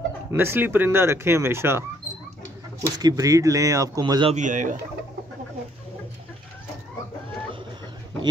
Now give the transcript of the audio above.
नस्ली परिंदा रखें हमेशा, उसकी ब्रीड लें, आपको मज़ा भी आएगा।